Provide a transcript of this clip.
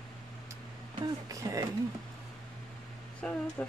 Okay, so the